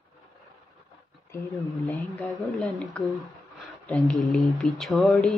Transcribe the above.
तेरो लहंगा गोलन को रंगीली पिछौड़ी।